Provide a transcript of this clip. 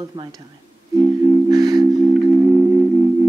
Of my time.